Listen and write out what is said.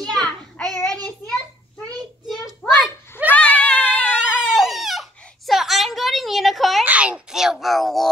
Yeah. Are you ready to see us? 3, 2, 1. Hi! So I'm Golden Unicorn. I'm Silver.